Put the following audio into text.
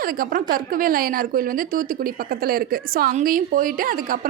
அதுக்கப்புறம் கற்குவேல் ஐயனார் கோயில் வந்து தூத்துக்குடி பக்கத்தில் இருக்குது. ஸோ அங்கேயும் போயிட்டு அதுக்கப்புறம்.